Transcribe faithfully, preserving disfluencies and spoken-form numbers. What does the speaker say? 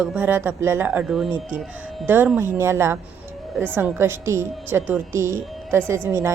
जगभरात आपल्याला आढळून येतील. दर महिन्याला संकष्टी चतुर्थी तसेच विनायक.